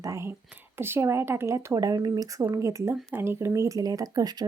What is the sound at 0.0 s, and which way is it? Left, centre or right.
Speech, right.